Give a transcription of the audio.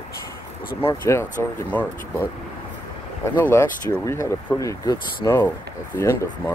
Was it March? Yeah, it's already March, but I know last year we had a pretty good snow at the end of March.